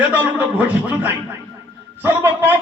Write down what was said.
వేదాలు కూడా ఘోషిస్తున్నాయి. సర్వ పాప.